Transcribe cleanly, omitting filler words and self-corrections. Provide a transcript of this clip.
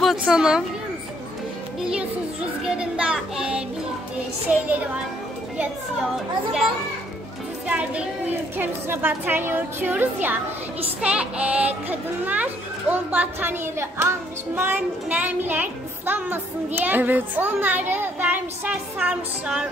Vatanım. Biliyor musunuz? Biliyorsunuz rüzgarında bir şeyleri var. Yatıyor. Rüzgarda uyurken üstüne battaniye örtüyoruz ya. İşte kadınlar o battaniyeleri almış, mermiler ıslanmasın diye onları vermişler, sarmışlar.